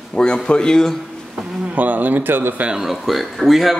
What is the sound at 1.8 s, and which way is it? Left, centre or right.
Speech, right.